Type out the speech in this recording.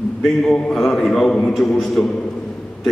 Vengo a dar, y lo hago con mucho gusto,